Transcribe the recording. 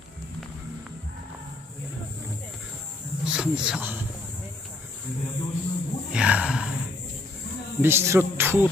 선사. 야, 미스트롯2.